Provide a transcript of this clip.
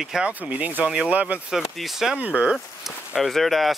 Council meetings on the 11th of December. I was there to ask